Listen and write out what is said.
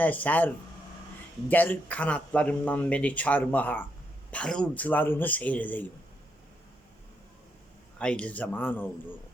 Eser, ger kanatlarımdan beni çarmıha, parıltılarını seyredeyim. Hayli zaman oldu.